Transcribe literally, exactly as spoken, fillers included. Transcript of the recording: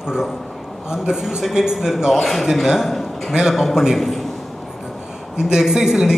விடுறோம். அந்த ஃபியூ செகண்ட்ஸில் இருக்க ஆக்சிஜனை மேலே பம்ப் பண்ணிடுது. இந்த எக்ஸசைஸில் நீங்கள்.